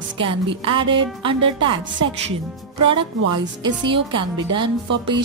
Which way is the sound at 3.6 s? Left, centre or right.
Centre.